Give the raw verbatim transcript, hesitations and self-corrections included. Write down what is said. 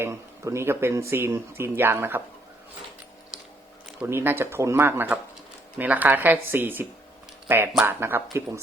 ง ตัวนี้ก็เป็นซีลซีลยางนะครับ ตัวนี้น่าจะทนมากนะครับ ในราคาแค่ สี่สิบแปด บาทนะครับ ที่ผม